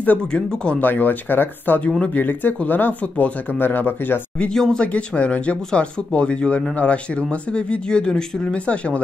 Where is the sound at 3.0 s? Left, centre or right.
Left.